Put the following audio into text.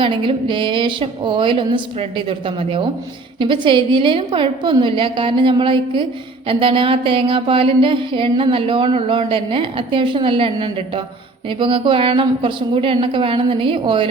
ആണെങ്കിലും ലേശം ഓയിലൊന്ന് സ്പ്രെഡ് ചെയ്ത് കൊടുത്താൽ മതിയാവും. ഇനിയിപ്പോൾ ചെയ്തില്ലേലും കുഴപ്പമൊന്നുമില്ല. കാരണം നമ്മളതിക്ക് എന്താണ് ആ തേങ്ങാപ്പാലിന്റെ എണ്ണ നല്ലോണം ഉള്ളതുകൊണ്ട് തന്നെ അത്യാവശ്യം നല്ല എണ്ണ ഉണ്ട് കേട്ടോ. ഇനിയിപ്പോൾ നിങ്ങൾക്ക് വേണം കുറച്ചും കൂടി എണ്ണയൊക്കെ വേണമെന്നുണ്ടെങ്കിൽ ഓയിൽ.